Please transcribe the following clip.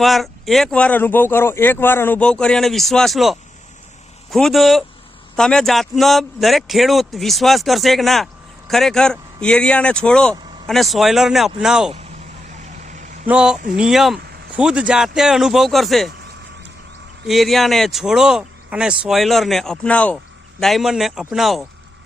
એકવાર અનુભવ કરો, એકવાર અનુભવ કરી અને વિશ્વાસ લો. ખુદ તમે જાતનો દરેક ખેડૂત વિશ્વાસ કરશે કે ના, ખરેખર એરિયાને છોડો અને સોયલરને અપનાવો નો નિયમ ખુદ જાતે અનુભવ કરશે. એરિયાને છોડો અને સોયલરને અપનાવો, ડાયમંડને અપનાવો.